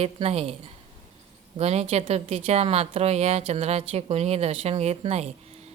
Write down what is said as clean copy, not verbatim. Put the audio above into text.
नाही. गणेश चतुर्थीच्या मात्र या चंद्राचे कोणीही दर्शन घेत नाही.